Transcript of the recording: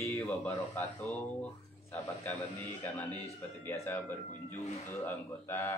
Wabarakatuh. Sahabat Kang Nani, Kang Nani seperti biasa berkunjung ke anggota.